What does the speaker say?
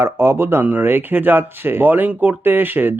অবদান রেখে যাচ্ছে। বোলিং করতে এসে।